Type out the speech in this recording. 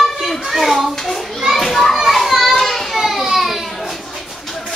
Cute.